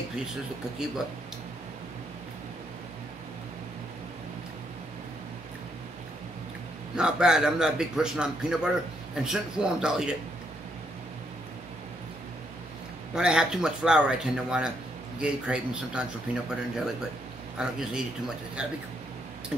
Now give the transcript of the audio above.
Pieces, the cookie, but not bad. I'm not a big person on peanut butter. In certain forms, I'll eat it. When I have too much flour, I tend to want to get a craving sometimes for peanut butter and jelly, but I don't usually eat it too much. It's gotta be.